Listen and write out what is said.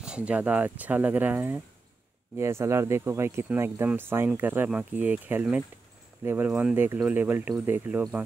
ज़्यादा अच्छा लग रहा है। ये SLR देखो भाई कितना एकदम साइन कर रहा है। बाकी ये एक हेलमेट लेवल 1 देख लो, लेवल 2 देख लो।